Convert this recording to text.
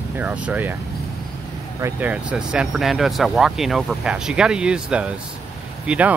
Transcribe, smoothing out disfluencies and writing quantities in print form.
Here, I'll show you. Right there, it says San Fernando. It's a walking overpass. You got to use those. If you don't,